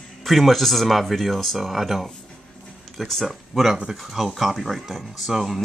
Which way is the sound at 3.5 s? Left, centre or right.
Centre.